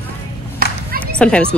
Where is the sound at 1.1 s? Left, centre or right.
Centre.